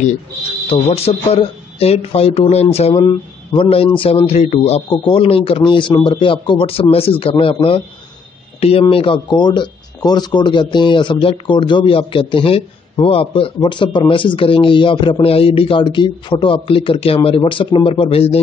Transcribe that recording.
तो व्हाट्सएप पर 8529719732, आपको कॉल नहीं करनी है इस नंबर पे, आपको व्हाट्सएप मैसेज करना है। अपना TMA का code, course code कहते हैं या सब्जेक्ट कोड जो भी आप कहते हैं, वो आप व्हाट्सएप पर मैसेज करेंगे या फिर अपने ID card की फ़ोटो आप क्लिक करके हमारे व्हाट्सएप नंबर पर भेज देंगे।